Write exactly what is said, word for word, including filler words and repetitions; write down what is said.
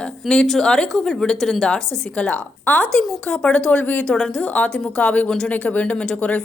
நேற்று அறைகூவல் விடுத்திருந்தார் சசிகலா. அதிமுக படுதோல்வியை தொடர்ந்து அதிமுகவை ஒன்றிணைக்க வேண்டும் என்ற குரல்.